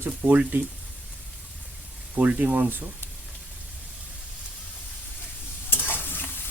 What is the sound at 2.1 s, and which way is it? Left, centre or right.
Speech, right.